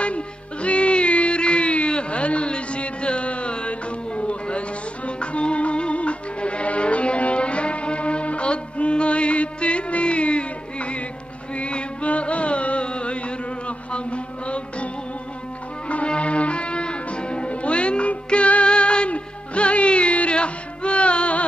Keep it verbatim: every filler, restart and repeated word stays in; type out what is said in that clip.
غيري هالجدال وهالشكوك، أضنيتني يكفي بقى يرحم أبوك. وإن كان غير حباب.